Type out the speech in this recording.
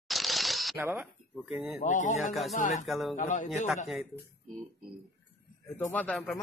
Kenapa, Pak? Bikinnya agak sulit kalau nyetaknya itu. Itu mah tempe.